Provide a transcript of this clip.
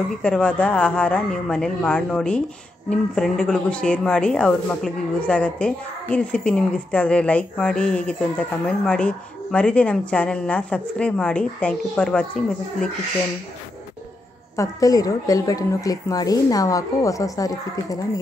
ಆರೋಗ್ಯಕರವಾದ ಆಹಾರ ನೀವು ಮನೇಲಿ ಮಾಡಿ ನೋಡಿ, ನಿಮ್ಮ ಫ್ರೆಂಡ್ಗಳಿಗೂ ಶೇರ್ ಮಾಡಿ, ಅವ್ರ ಮಕ್ಳಿಗೂ ಯೂಸ್ ಆಗುತ್ತೆ. ಈ ರೆಸಿಪಿ ನಿಮ್ಗೆ ಇಷ್ಟ ಆದರೆ ಲೈಕ್ ಮಾಡಿ, ಹೇಗಿತ್ತು ಅಂತ ಕಮೆಂಟ್ ಮಾಡಿ, ಮರೀದೆ ನಮ್ಮ ಚಾನೆಲ್ನ ಸಬ್ಸ್ಕ್ರೈಬ್ ಮಾಡಿ. Thank you for watching Mrs. Lee Kitchen. ಪಕ್ಕದಲ್ಲಿರೋ bell button click ಮಾಡಿ, ನಾವು ಹಾಕೋ ಹೊಸ ಹೊಸ ರೆಸಿಪೀಸ್ ಎಲ್ಲ ನಿಮಗೆ.